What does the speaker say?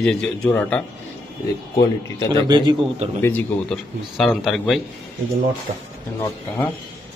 যে জোড়াটা, কোয়ালিটিটা এটা বেজি কবুতর ভাই। বেজি কবুতর। সারান তারেক ভাই। এই যে নটটা। নটটা, হ্যাঁ।